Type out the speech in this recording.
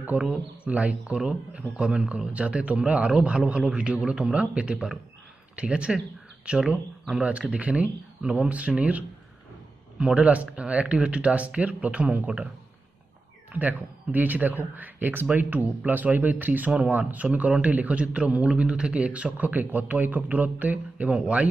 করো, লাইক করো এবং কমেন্ট করো, যাতে তোমরা আরও ভালো ভালো ভিডিওগুলো তোমরা পেতে পারো। ঠিক আছে, চলো আমরা আজকে দেখে নিই নবম শ্রেণীর মডেল অ্যাক্টিভিটি টাস্কের প্রথম অঙ্কটা। দেখো দিয়েছি, দেখো x by 2 plus y by 3 সমান 1 সমীকরণটি লেখচিত্র মূল বিন্দু থেকে এক্স অক্ষকে কত একক দূরত্বে এবং ওয়াই